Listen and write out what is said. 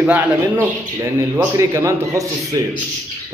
بقى أعلى منه، لأن الوكري كمان تخصص صيد.